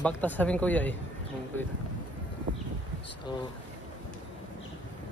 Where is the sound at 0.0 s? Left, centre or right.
Centre.